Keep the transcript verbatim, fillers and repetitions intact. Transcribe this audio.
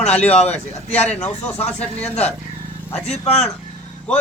હાલ્યો આવે છે. અત્યારે નવસો સાસઠની અંદર હજી પણ કોઈ.